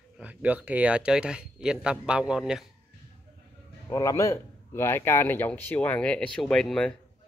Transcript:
Rồi, được thì chơi thôi, yên tâm bao ngon nha. Ngon lắm á. G2K này dòng siêu hàng ấy, siêu bền mà.